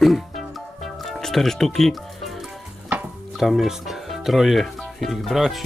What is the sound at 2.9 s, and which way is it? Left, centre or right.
Music, right.